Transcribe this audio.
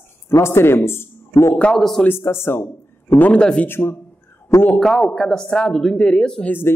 Nós teremos local da solicitação, o nome da vítima, o local cadastrado do endereço